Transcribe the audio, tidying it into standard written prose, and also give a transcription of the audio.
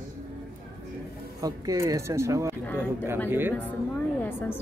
Okay, Yayasan Sarawak, people who come here. Semua Yayasan.